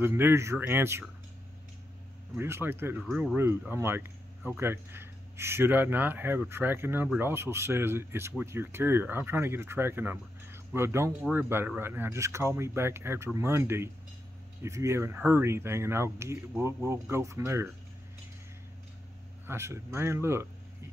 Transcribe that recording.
Then there's your answer. I mean, just like that, it's real rude. I'm like, okay, should I not have a tracking number? It also says it's with your carrier. I'm trying to get a tracking number. Well, don't worry about it right now. Just call me back after Monday if you haven't heard anything, and we'll go from there. I said, man, look,